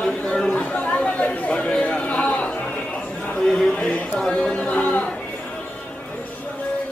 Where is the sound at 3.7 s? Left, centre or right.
Left.